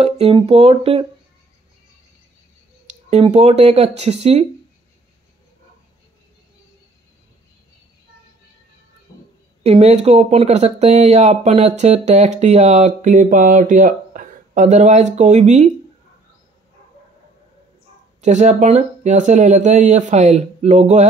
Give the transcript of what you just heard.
Import एक अच्छी सी image को ओपन कर सकते हैं, या अपन अच्छे टेक्स्ट या क्लिप आर्ट या अदरवाइज कोई भी, जैसे अपन यहाँ से ले लेते हैं ये फाइल लोगो है।